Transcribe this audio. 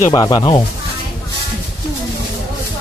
จักบาทบ้านเฮา